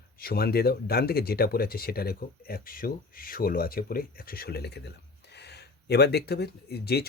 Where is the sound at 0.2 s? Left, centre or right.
Left.